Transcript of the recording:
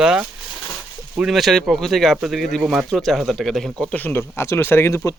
পূর্ণিমা শাড়ির পক্ষ থেকে আপনাদেরকে দিব মাত্র 4000 টাকা। দেখেন কত সুন্দর আঁচলের শাড়ি কিন্তু।